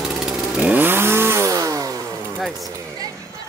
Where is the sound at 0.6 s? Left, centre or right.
Right.